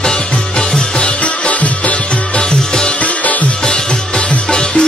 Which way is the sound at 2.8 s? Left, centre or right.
Left.